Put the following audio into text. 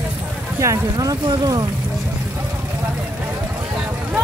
Ya, yo no lo puedo.